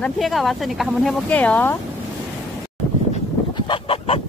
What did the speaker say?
피해가 왔으니까 한번 해볼게요.